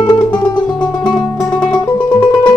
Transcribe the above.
(no speech)